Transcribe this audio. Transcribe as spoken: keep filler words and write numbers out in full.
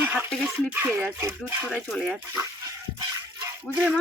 হাত থেকে স্লিপ খেয়ে যাচ্ছে, দুধ কোথায় চলে যাচ্ছে, বুঝলে মা?